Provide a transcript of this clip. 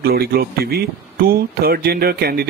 Glory Globe TV. Two third gender candidates.